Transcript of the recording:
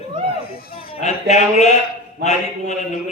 आणि त्यामुळं माझी तुम्हाला नम्र.